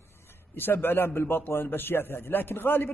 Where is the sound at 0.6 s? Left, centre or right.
Left.